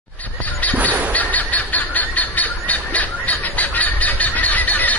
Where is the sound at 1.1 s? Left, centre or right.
Left.